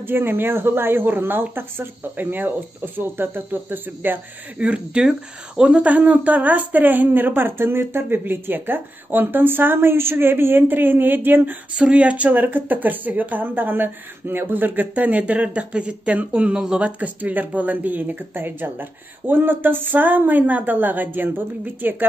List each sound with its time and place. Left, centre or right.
0.0 s speech: right
4.6 s speech: centre
11.8 s speech: centre